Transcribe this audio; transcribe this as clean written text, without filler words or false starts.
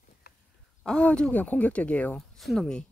아주 그냥 공격적이에요. 순놈이.